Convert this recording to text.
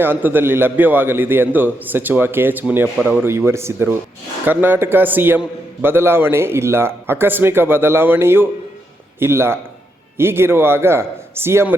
ಹಂತದಲ್ಲಿ ಲಭ್ಯವಾಗಲಿದೆ ಎಂದು ಸಚಿವ ಕೆಎಚ್ ಮುನಿಯಪ್ಪರವರು ವಿವರಿಸಿದರು. ಕರ್ನಾಟಕ ಸಿಎಂ ಬದಲಾವಣೆ ಇಲ್ಲ, ಆಕಸ್ಮಿಕ ಬದಲಾವಣೆಯೂ ಇಲ್ಲ. ಹೀಗಿರುವಾಗ ಸಿಎಂ.